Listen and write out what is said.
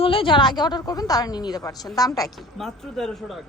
হলে যারা আগে অর্ডার করবেন তারা নিয়ে নিতে পারছেন। দামটা কি? মাত্র 1300 টাকা।